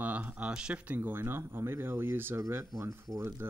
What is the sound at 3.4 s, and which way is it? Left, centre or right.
Speech, right.